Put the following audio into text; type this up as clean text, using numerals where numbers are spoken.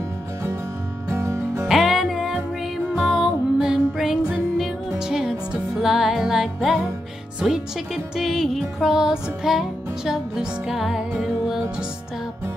And every moment brings a new chance to fly like that sweet chickadee across a patch of blue sky. Well, just stop.